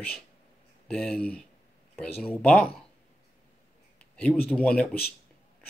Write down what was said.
Than President Obama. He was the one that was